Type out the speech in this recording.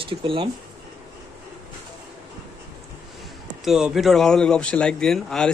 করলাম। তো ভিডিওটা ভালো লাগলে অবশ্যই লাইক দিন আর।